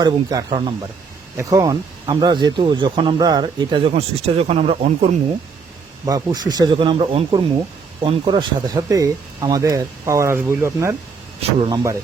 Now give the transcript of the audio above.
এবং কি 18 নম্বর। এখন আমরা যেহেতু যখন আমরা এটা যখন সুইচটা যখন আমরা অন করবো বা পুশ সুইচটা যখন আমরা অন করবো, অন করার সাথে সাথে আমাদের পাওয়ার আসবে হইলো আপনার 16 নম্বরে।